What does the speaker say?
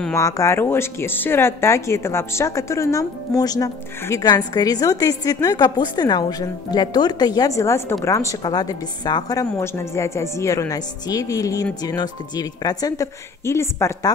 Макарошки, широтаки – это лапша, которую нам можно. Веганское ризотто из цветной капусты на ужин. Для торта я взяла 100 грамм шоколада без сахара. Можно взять Азеру на стевии, Линд 99% или Спартак.